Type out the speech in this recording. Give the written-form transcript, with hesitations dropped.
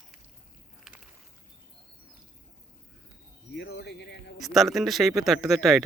സ്ഥലത്തിന്റെ ഷേപ്പ് തട്ടുതട്ടായിട്ട്.